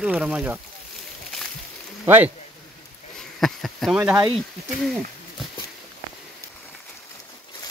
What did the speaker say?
Dura, Major. Oi. Tamanho da raiz, pequenininha.